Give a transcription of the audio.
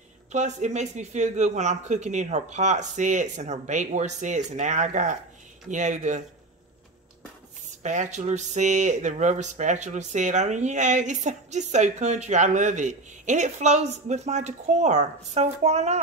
Plus, it makes me feel good when I'm cooking in her pot sets and her bakeware sets. And now I got, you know, the spatula set, the rubber spatula set. I mean, you know, it's just so country. I love it. And it flows with my decor. So why not?